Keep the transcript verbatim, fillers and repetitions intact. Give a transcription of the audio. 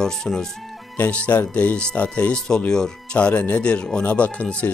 Gençler deist, ateist oluyor. Çare nedir ona bakın siz.